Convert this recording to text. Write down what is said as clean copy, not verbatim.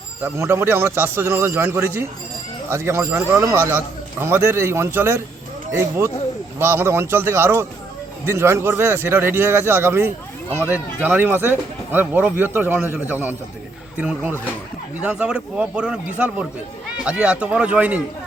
তা মোটামুটি আমরা 400 জনের মতন জয়েন করেছি। আজকে আমরা জয়েন করালাম। আর আমাদের এই অঞ্চলের এই বুথ বা আমাদের অঞ্চল থেকে আরও দিন জয়েন করবে, সেটা রেডি হয়ে গেছে। আগামী আমাদের জানুয়ারি মাসে আমাদের বড় বৃহত্তর জয়েন হয়ে চলেছে আমাদের অঞ্চল থেকে তৃণমূল কংগ্রেস। বিধানসভার প্রভাব পড়বে, বিশাল পড়বে। আজকে এত বড় জয়েনিং।